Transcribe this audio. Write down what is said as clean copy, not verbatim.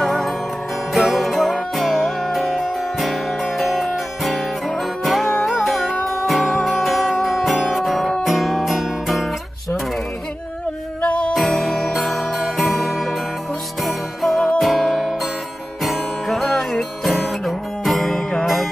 Sabihin mo na kung anong gusto mo, kahit ano'y gagawin.